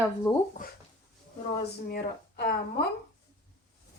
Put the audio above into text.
Лук, розмір М.